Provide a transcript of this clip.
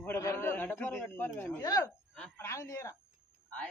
గడ్డపార పెట్టుకోవాలి మేము.